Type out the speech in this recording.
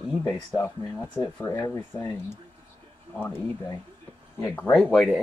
eBay stuff, man. That's it for everything on eBay. Yeah, great way to